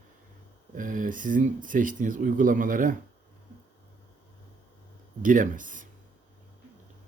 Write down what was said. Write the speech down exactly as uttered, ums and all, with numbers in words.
E, sizin seçtiğiniz uygulamalara giremez.